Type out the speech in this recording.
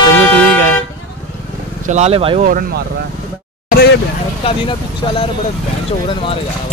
चलिए ठीक है, चला ले भाई, वो हॉर्न मार रहा है। अरे ये बहन का दीना पीछे वाला यार, बड़े बहन हॉर्न मारे जा रहा है।